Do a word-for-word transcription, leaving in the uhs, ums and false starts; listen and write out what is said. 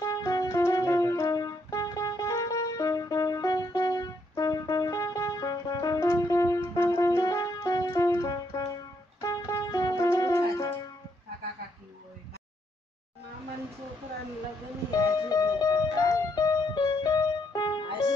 કાકા કાકી હોય. મામાના છોકરાના લગ્ન આજે.